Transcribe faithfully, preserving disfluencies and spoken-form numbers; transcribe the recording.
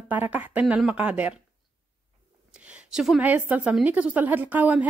الطريقة، حطينا المقادير. شوفوا معايا الصلصه مني كتوصل لهذا القوام.